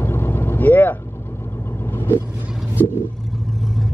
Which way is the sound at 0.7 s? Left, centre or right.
Left.